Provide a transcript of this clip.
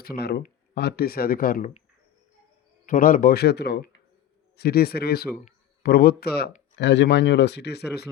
చేస్తున్నారు ఆర్టీసీ అధికారులు. చూడాలి భవిష్యత్తులో సిటీ సర్వీసు ప్రభుత్వ యాజమాన్యంలో సిటీ సర్వీసులు.